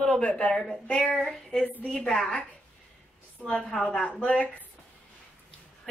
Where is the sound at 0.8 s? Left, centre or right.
Left.